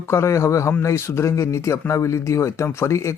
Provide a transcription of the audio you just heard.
હવે હમ નહીં સુધરેંગે નીતિ અપનાવી લીધી હોય તેમ ફરી એક.